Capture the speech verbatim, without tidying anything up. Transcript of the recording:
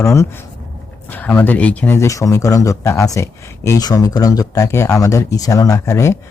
আমাদের এইখানে যে সমীকরণ জোটটা আছে, এই সমীকরণ জোটটাকে আমাদের ইচালন আকারে।